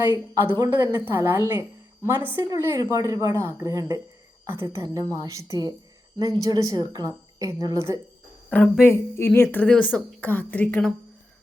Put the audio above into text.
അതുകൊണ്ട് തന്നെ തലാലിന് മനസ്സിനുള്ളിൽ ഒരുപാട് ഒരുപാട് ആഗ്രഹമുണ്ട്, അത് തന്റെ മാഷിത്തയെ നെഞ്ചോട് ചേർക്കണം എന്നുള്ളത്. റബ്ബേ, ഇനി എത്ര ദിവസം കാത്തിരിക്കണം?